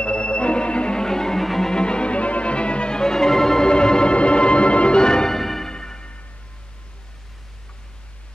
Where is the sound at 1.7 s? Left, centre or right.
Left.